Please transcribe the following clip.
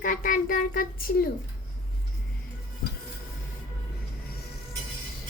কাটার দরকার ছিল।